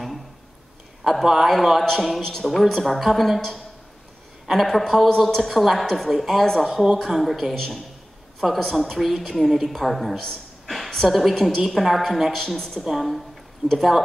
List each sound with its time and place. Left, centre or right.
1.0 s a woman's voice: centre
3.3 s a woman's voice: centre
8.4 s speech: centre
8.7 s a woman's voice: centre
10.7 s a sound: centre
11.1 s a woman's voice: centre
12.3 s speech: centre
12.8 s a woman's voice: centre